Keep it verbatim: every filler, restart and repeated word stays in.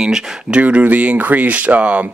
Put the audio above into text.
Due to the increased um,